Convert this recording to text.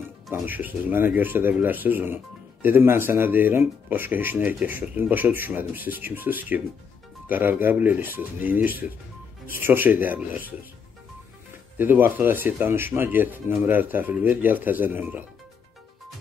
Danışırsınız, mənə göstərə bilərsiniz onu. Dedim, mən sənə deyirəm, başqa heç nəyə ehtiyac yoxdur. Başa düşmədim, siz kimsiniz ki, qərar qəbul edirsiniz, nə edirsiniz? Siz çox şey deyə bilərsiniz. Dedi, bu artıq əsiyət danışma, get nömrə təhvil ver, gəl təzə nömrə al.